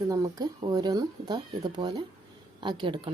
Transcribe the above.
ഇത് നമുക്ക് ഓരോന്നും ഇതാ ഇതുപോലെ ആക്കിയെടുക്കണം.